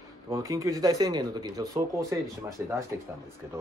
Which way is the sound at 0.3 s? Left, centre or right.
Centre.